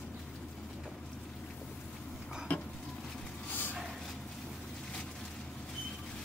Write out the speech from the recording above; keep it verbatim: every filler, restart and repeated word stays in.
(no speech)